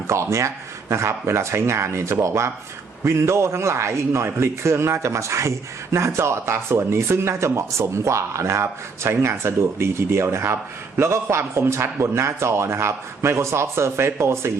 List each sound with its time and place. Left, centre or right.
0.1 s a man's voice: right